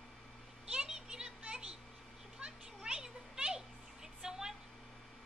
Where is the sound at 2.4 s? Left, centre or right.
Right.